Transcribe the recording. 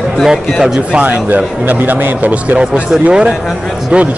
L'optical viewfinder in abbinamento allo schermo posteriore, 12